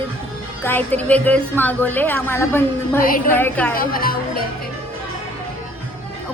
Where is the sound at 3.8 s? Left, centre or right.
Left.